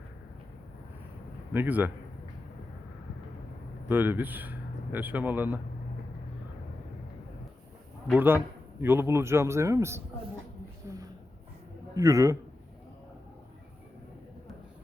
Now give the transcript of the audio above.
Ne güzel. Böyle bir yaşam alanı. Buradan yolu bulacağımıza emin misin? Yürü.